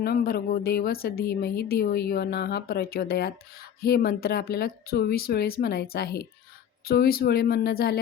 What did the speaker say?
भर्गो देवस्य धीमहि धियो यो नः प्रचोदयात. हे मंत्र आपल्याला 24 वेळेस म्हणायचं आहे. 24 वेळे म्हणणं झाल्या.